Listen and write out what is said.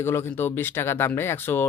এগুলো কিন্তু 20 টাকা দাম নেই, 100।